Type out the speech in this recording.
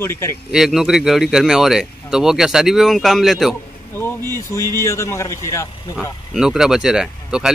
एक नुकरी घोड़ी घर में और है। तो वो क्या शादी विवाह में काम लेते हो? वो भी सुई भी है तो मगर बचेरा। नुकरा बचेरा है। तो खाली।